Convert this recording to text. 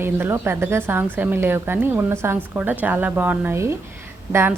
ఇందులో పెద్దగా సాంగ్స్ ఏమీ లేవు, కానీ ఉన్న సాంగ్స్ కూడా చాలా బాగున్నాయి. డాన్స్.